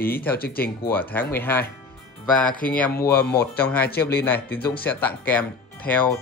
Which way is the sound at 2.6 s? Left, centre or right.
Centre.